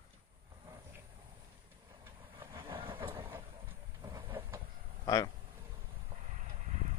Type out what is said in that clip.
Այո։